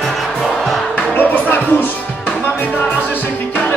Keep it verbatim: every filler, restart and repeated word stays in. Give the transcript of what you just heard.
Όπως τα ακούς, μα μην ταράζεσαι, έχει κι άλλες.